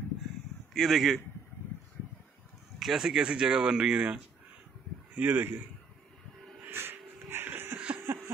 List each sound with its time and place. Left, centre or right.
0.7 s a man's voice: centre
2.8 s speech: centre
5.1 s speech: right
6.6 s wheeze: right
8.1 s a sound: right